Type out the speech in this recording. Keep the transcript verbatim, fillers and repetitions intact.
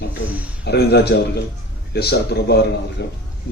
மற்றும் அரவிந்த்ராஜ் அவர்கள், S R Prabhakaran அவர்கள்.